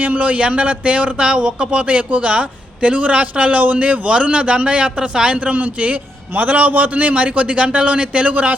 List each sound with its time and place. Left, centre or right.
0.0 s a man's voice: right
1.9 s a man's voice: right